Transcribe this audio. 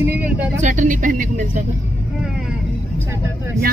नहीं मिलता था, स्वेटर नहीं पहनने को मिलता था।